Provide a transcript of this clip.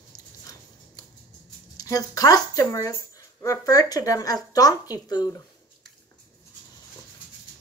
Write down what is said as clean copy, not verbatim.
His customers referred to them as donkey food.